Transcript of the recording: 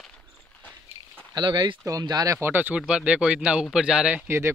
Hello guys, तो हम जा रहे हैं फोटो शूट पर। देखो इतना ऊपर जा रहे हैं, ये देखो।